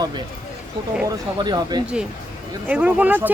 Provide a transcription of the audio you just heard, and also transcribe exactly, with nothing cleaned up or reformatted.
হবে, ছোট বড় সবারই হবে। জি, এগুলো কোনো।